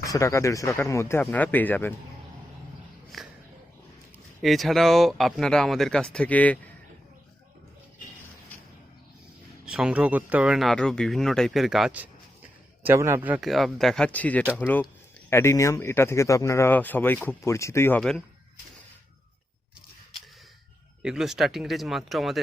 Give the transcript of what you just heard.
100 টাকা 150 টাকার মধ্যে আপনারা পেয়ে যাবেন। এছাড়াও আপনারা আমাদের কাছ থেকে সংগ্রহ করতে পারেন আরও বিভিন্ন টাইপের গাছ। যেমন আপনাকে দেখাচ্ছি যেটা হলো অ্যাডিনিয়াম, এটা থেকে তো আপনারা সবাই খুব পরিচিতই হবেন। এগুলো স্টার্টিং রেঞ্জ মাত্র আমাদের।